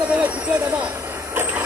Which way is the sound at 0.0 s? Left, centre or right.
Right.